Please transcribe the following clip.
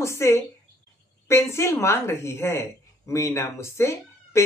मुझसे पेंसिल मांग रही है। मीना मुझसे।